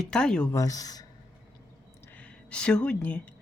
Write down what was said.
Вітаю вас! Сьогодні